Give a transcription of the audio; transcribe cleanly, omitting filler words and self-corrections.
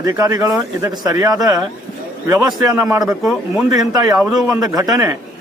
ಅಧಿಕಾರಿಗಳು ಇದಕ್ಕೆ ಸರಿಯಾದ ವ್ಯವಸ್ಥೆಯನ್ನ ಮಾಡಬೇಕು. ಮುಂದೆ ಇಂಥ ಯಾವುದೋ ಒಂದು ಘಟನೆ.